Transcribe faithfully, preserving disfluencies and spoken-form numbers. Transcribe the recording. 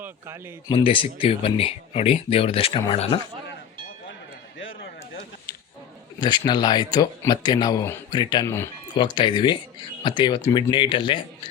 ಮುಂದೆ ಸಿಗ್ತೀವಿ ಬನ್ನಿ. ನೋಡಿ, ದೇವ್ರ ದರ್ಶನ ಮಾಡೋಣ. ದರ್ಶನ ಎಲ್ಲ ಆಯಿತು. ಮತ್ತು ನಾವು ರಿಟರ್ನ್ ಹೋಗ್ತಾ ಇದ್ದೀವಿ. ಮತ್ತು ಇವತ್ತು ಮಿಡ್ ನೈಟಲ್ಲೇ.